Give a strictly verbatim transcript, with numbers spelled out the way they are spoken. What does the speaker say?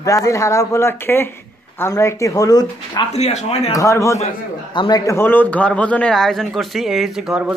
Brazil হারা উপলক্ষে আমরা একটি হলুদ ঘর ভোজন আমরা একটি হলুদ ঘর ভোজনের আয়োজন করছি। এই হচ্ছে ঘর ভোজন।